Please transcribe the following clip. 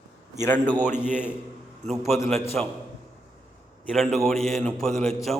2,30,00,000, 2,30,00,000.